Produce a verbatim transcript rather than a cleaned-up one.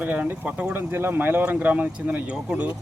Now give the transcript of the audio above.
కదండి, కొత్తగూడెం జిల్లా మైలవరం గ్రామానికి చెందిన యువకుడు.